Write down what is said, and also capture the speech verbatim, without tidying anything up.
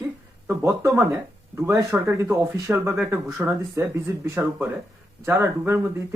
তো বর্তমানে দুবাইয়ের সরকার কিন্তু অফিসিয়াল ভাবে একটা ঘোষণা দিচ্ছে ভিজিট ভিসার উপরে, যারা দুবাইয়ের মধ্যে।